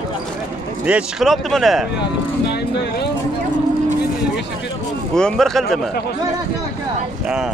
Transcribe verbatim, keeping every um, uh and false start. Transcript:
Nechi qilyapti buni? o'n bir qildimi? Ha.